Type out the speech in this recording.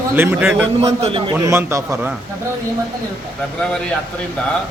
Limited. One month. One month ಆಫರಾ? February ಈ ಮಂತಲ್ಲಿ ಇರುತ್ತೆ. February 10ರಿಂದ.